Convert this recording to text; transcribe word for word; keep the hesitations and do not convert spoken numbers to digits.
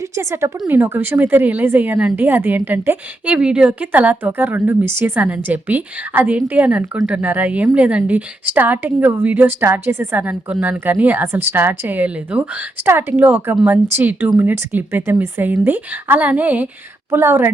Edit చేసేటప్పుడు నేను ఒక విషయం అయితే రియలైజ్ అయ్యానండి. అదేంటంటే ఈ వీడియోకి తలా తోక రెండు మిస్ చేశానని చెప్పి. అదేంటి అని అనుకుంటున్నారా? ఏం లేదండి. Starting video start చేసేసాను అనుకున్నాను కానీ అసలు స్టార్ట్ చేయలేదు. స్టార్టింగ్లో ఒక మంచి two minutes clip అయితే మిస్ అయ్యింది. అలానే పులావ్ రెడీ.